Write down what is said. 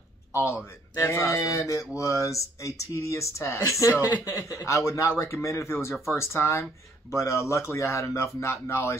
All of it. That's awesome. And it was a tedious task. So I would not recommend it if it was your first time, but luckily I had enough not knowledge.